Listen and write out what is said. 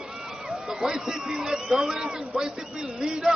The YCP-led governance and YCP leader.